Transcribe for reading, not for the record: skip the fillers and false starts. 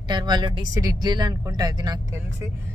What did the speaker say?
వాళ్ళు డిసిడ్ ఇడ్లీలు అనుకుంటా అది నాకు తెలిసి.